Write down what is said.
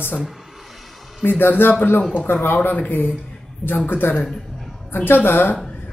మీ దరిదాపుల్లో ఇంకొకరు రావడానికి జంకుతారండి. అంచేత.